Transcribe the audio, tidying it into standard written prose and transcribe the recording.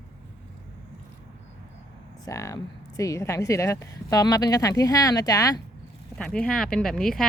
สามสี่กระถางที่สี่แล้วค่ะต่อมาเป็นกระถางที่ห้านะจ๊ะกระถางที่ห้าเป็นแบบนี้ค่ะ